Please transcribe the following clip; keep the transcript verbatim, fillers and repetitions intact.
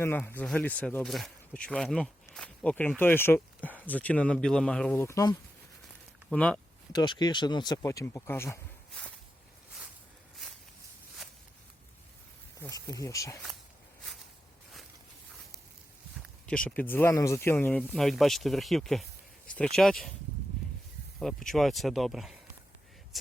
Взагалі все добре почуває. Ну, окрім того, що затінена білим агроволокном, вона трошки гірше, ну це потім покажу. Трошки гірше. Ті, що під зеленим затіненням, навіть бачите, верхівки стирчать, але почуваються добре.